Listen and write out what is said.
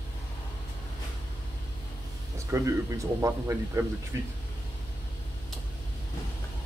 Das könnt ihr übrigens auch machen, wenn die Bremse quiekt.